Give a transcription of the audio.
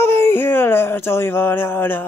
Over here.